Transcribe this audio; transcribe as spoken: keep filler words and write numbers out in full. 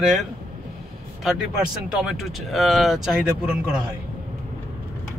Thirty percent tomato চাহিদা পূরণ করা হয়।